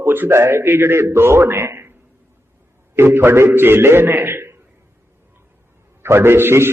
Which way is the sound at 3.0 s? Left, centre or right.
Right.